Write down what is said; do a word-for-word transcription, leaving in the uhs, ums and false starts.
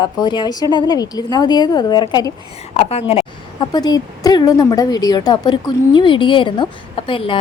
അപ്പോൾ ഒരു ആവശ്യം ഉണ്ടായിരുന്നില്ല, വീട്ടിലിരുന്നാൽ മതിയായിരുന്നു, അത് വേറെ കാര്യം. അപ്പോൾ അങ്ങനെ അപ്പോൾ ഇത് ഇത്രയേ ഉള്ളൂ നമ്മുടെ വീഡിയോ കേട്ടോ. അപ്പോൾ ഒരു കുഞ്ഞു വീഡിയോ ആയിരുന്നു. അപ്പോൾ എല്ലാ.